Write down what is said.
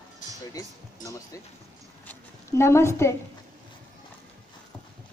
So it is. नमस्ते। नमस्ते।